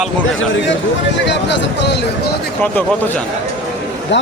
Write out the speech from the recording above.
কত কত চান?